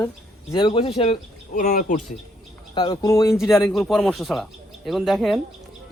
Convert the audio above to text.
যেভাবে করছে সেভাবে ওনারা করছে, তার কোনো ইঞ্জিনিয়ারিং কোনো পরামর্শ ছাড়া। এখন দেখেন।